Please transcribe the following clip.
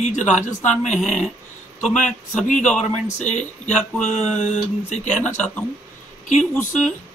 बीज राजस्थान में हैं, तो मैं सभी गवर्नमेंट से या से कहना चाहता हूं कि उस।